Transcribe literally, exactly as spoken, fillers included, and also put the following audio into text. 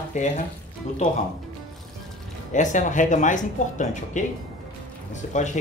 Terra do torrão. Essa é a regra mais importante, ok? Você pode